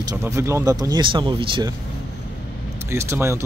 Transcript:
No, wygląda to niesamowicie. Jeszcze mają tu